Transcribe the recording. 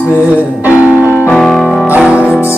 Smith. I am.